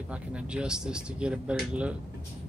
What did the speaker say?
If I can adjust this to get a better look.